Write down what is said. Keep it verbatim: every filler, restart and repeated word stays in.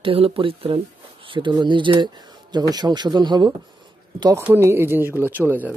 এটাই হলো পরিত্রাণ। সেটা হলো নিজে যখন সংশোধন হব তখনই এই জিনিসগুলো চলে যাবে।